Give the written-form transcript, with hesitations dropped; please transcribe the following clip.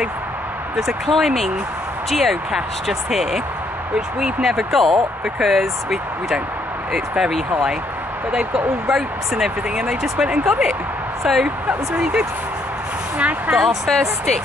There's a climbing geocache just here, which we've never got because we don't, it's very high. But they've got all ropes and everything, and they just went and got it. So that was really good. Got our first stick.